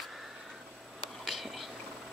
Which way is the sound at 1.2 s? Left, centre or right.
Centre.